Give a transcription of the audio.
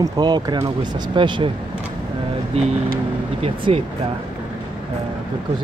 Un po' creano questa specie di piazzetta, per così